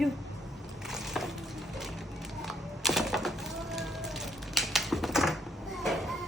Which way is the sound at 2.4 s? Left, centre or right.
Centre.